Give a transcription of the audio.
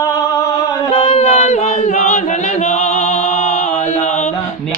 La la la la la la la la.